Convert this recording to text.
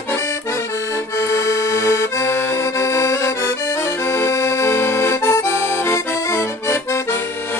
(no speech)